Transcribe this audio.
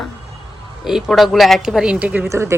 এই প্রোডাক্টগুলো একেবারে ইনটেকের ভিতরে।